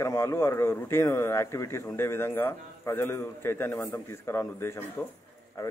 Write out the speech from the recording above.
కార్యక్రమాలు routine activities ఉండే విధంగా ప్రజలు చైతన్యవంతం తీసుకురావాలనే ఉద్దేశంతో.